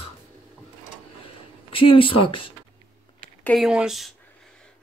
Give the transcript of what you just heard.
Ik zie jullie straks. Oké jongens.